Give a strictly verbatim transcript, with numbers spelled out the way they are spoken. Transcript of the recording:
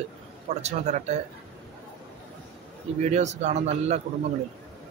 പടച്ചവൻ തരട്ടെ. ഈ വീഡിയോസ് കാണുന്ന എല്ലാ കുടുംബങ്ങളിലും.